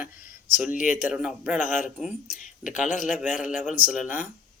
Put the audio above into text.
சொல்லியே தரணும், அவ்வளோ அழகாக இருக்கும். இந்த கலரில் வேறு லெவல்னு சொல்லலாம்.